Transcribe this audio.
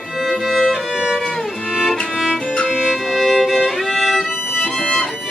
(no speech)